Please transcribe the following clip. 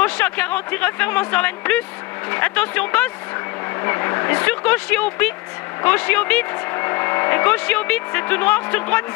Gauche 140, il referme en 120 plus. Attention, bosse. Et sur gaucher au bit, gaucher au bit. Et gaucher au bit, c'est tout noir sur droite.